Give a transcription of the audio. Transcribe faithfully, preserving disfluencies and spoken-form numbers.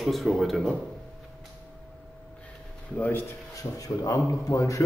Schluss für heute, ne? Vielleicht schaffe ich heute Abend noch mal ein Schiff.